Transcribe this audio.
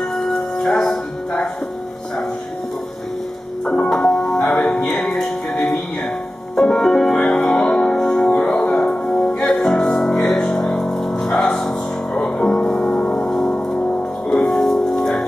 Czas i tak sam szybko płynie. Nawet nie wiesz, kiedy minie. Twoja młodość, uroda, nie przyspieszaj, czasu szkoda. Spójrz, jak